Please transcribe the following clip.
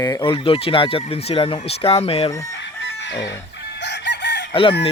Although chinachat din sila nung scammer, oh, alam nila.